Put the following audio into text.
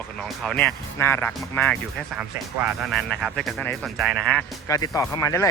ของน้องเขาเนี่ยน่ารักมากๆ อยู่แค่ 300,000 กว่าเท่านั้นนะครับถ้าเกิดท่านไหนที่สนใจนะฮะก็ติดต่อเข้ามาได้เลย